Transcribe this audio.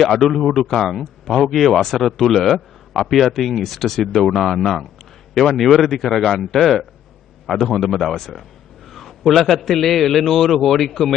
අඩුලුහුඩුකම් පහුගිය වසර තුල අපි අතින් ඉෂ්ට සිද්ධ වුණා නම් ඒවා නිවැරදි කරගන්නට අද හොඳම දවස. உலகத்திலே 700 கோடிக்கும்.